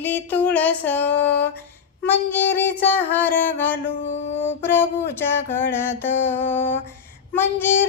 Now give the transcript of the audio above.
तुळस, मंजिरीचा हार घालू प्रभूच्या गळ्यात. मंजिरी.